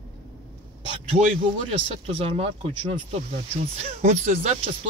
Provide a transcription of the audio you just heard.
Pa to je govorio Svetozar Marković non stop, znači on se začas.